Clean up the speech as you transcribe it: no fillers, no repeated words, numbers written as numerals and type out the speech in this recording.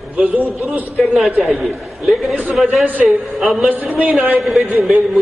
वज़ू दुरुस्त करना चाहिए। लेकिन इस वजह से आप मस्जिद में ही ना आए कि।